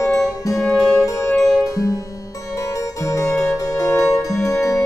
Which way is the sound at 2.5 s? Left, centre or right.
Left.